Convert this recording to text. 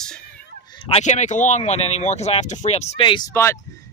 I can't make a long one anymore because I have to free up space, but